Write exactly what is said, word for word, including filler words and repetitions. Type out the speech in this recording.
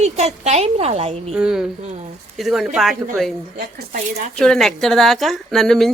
ఇంకా టైం రాలా ఇవి. ఉమ్. ఇదిగోండి, పాకిపోయింది. ఎక్కడ పై దాకా. చూడండి, ఎక్కడ దాకా నన్ను మించి.